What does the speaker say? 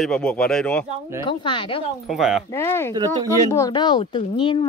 Và buộc vào đây đúng không? Đấy. Không phải đâu. Không phải à? Đây, Tức là tự nhiên. không buộc đâu, tự nhiên.